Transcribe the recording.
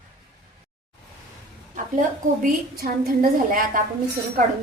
आपलं कोबी छान थंड झालंय, आता आपण मिक्सरून काढून.